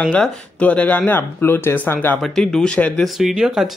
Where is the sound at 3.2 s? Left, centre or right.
Centre.